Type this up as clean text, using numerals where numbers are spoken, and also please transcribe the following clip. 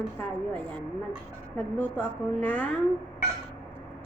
Tayo, ayan. Nagluto ako ng